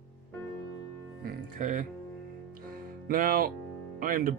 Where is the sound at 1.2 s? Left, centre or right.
Right.